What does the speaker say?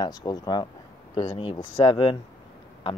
That's going to come out. Resident Evil 7.